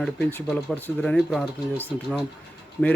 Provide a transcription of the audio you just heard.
నడిపించి బలపరచుదురని ప్రార్థన చేస్తుంటున్నాం. మీరు.